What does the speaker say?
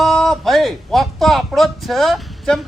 ભાઈ, વોક તો આપણો જ છે. ચમ.